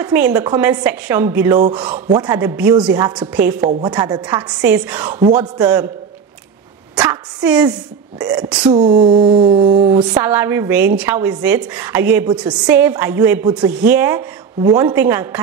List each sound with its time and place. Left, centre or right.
0.0 s a woman's voice: centre
3.8 s a woman's voice: centre
5.2 s a sound: centre
5.6 s a woman's voice: centre
7.0 s a woman's voice: centre
8.5 s a woman's voice: centre
9.2 s a sound: right
9.8 s a woman's voice: centre